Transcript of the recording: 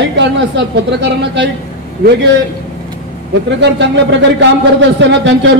काही कारण असतात, पत्रकारांना काही वेगळे, पत्रकार चांगल्या प्रकारे काम करत असताना त्यांच्यावर.